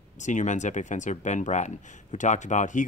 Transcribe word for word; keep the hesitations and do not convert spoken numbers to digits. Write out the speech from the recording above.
Senior men's epee fencer Ben Bratton, who talked about he